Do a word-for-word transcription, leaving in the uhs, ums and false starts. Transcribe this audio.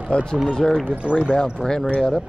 Hudson Missouri gets the rebound for Henryetta.